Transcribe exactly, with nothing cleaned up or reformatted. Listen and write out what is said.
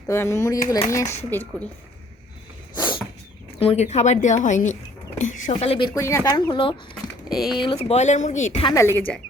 তো আমি মুরগিগুলো নিয়ে আসি, বের করি। মুরগির খাবার দেওয়া হয়নি, সকালে বের করি না, কারণ হলো এইগুলো তো ব্রয়লার মুরগি, ঠান্ডা লেগে যায়।